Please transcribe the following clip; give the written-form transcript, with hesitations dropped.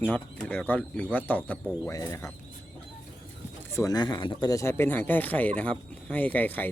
น็อตหรือว่าตอกตะปูไว้นะครับ ส่วนอาหารก็จะใช้เป็นอาหารไก่ไข่นะครับ ให้ไก่ไข่